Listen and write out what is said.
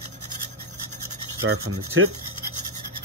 Start from the tip.